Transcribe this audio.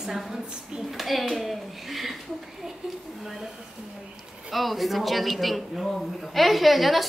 Oh, it's the jelly thing.